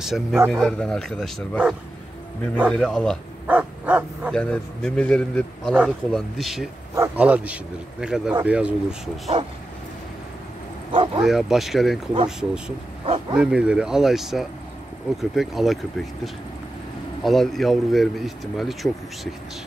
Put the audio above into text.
Sen memelerden arkadaşlar bakın. Memeleri ala. Yani memelerinde alalık olan dişi ala dişidir. Ne kadar beyaz olursa olsun veya başka renk olursa olsun memeleri alaysa o köpek ala köpektir. Ala yavru verme ihtimali çok yüksektir.